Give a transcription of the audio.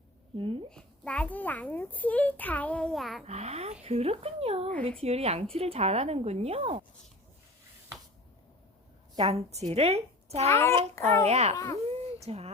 음? 나도 양치 잘해요. 아, 그렇군요. 우리 지율이 양치를 잘하는군요. 양치를 잘 할 거야. 좋아.